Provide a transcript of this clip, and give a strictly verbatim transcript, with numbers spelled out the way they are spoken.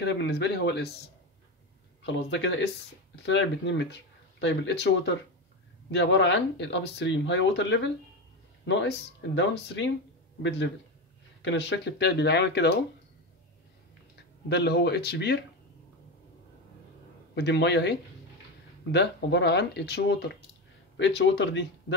كده بالنسبة لي هو ال S. خلاص، ده كده S طلع ب اتنين متر. طيب ال H water دي عبارة عن ال upstream high water level ناقص ال downstream bed level. كان الشكل بتاعي بيبقى عامل كده اهو، ده اللي هو H pier، ودي المية اهي، ده عبارة عن H water. H water دي ده.